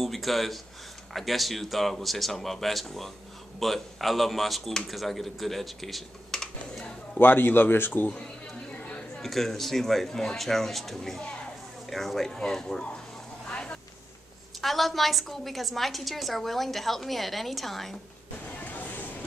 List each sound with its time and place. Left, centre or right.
0.0 s a woman's voice: centre
7.2 s speech: left
9.2 s a woman's voice: centre
13.5 s vehicle: left
14.6 s a woman's voice: centre
18.6 s a sound: left